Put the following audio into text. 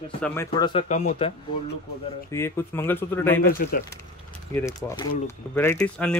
समय थोड़ा सा कम होता है। गोल्ड लुक वगैरह। तो ये कुछ मंगलसूत्र टाइप है। मंगलसूत्र। ये देखो आप, गोल्ड लुक। तो वेराइटीज।